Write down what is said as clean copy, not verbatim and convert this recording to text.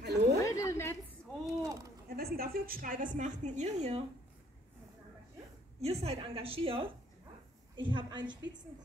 Hallo? Rödel nicht so. Ja, was ist denn da für Geschrei? Was macht denn ihr hier? Ihr seid engagiert? Ich habe einen spitzen.